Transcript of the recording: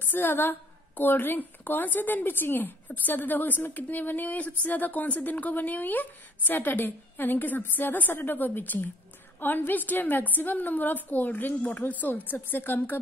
सबसे ज्यादा cold drink कौन से दिन बिची है? सबसे ज्यादा देखो इसमें कितनी बनी हुई है, सबसे ज्यादा कौन से दिन को बनी हुई है? सैटरडे, यानी कि सबसे ज्यादा सैटरडे को बिची है। On which day maximum number of cold drink bottle sold? सबसे कम कब?